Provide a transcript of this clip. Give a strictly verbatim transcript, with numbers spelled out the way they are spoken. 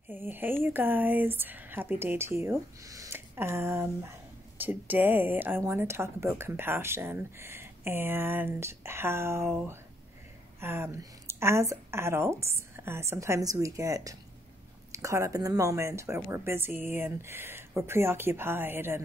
Hey, hey, you guys. Happy day to you. Um, today, I want to talk about compassion and how, um, as adults, uh, sometimes we get caught up in the moment where we're busy and we're preoccupied and